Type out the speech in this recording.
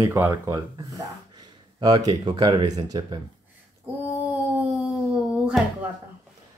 Cu alcool. Da. Ok, cu care vrei să începem? Hai cu asta.